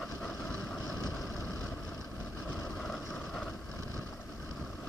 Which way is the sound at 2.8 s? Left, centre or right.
Centre.